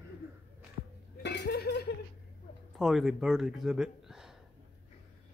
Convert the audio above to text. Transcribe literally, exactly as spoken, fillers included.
Probably the bird exhibit.